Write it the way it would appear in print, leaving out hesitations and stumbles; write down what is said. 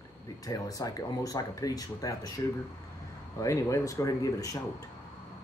Tell it's like almost like a peach without the sugar. Anyway, let's go ahead and give it a shot.